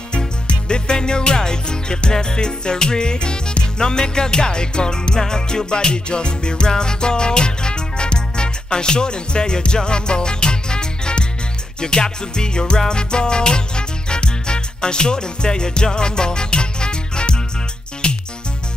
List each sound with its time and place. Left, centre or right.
0.5 s music: left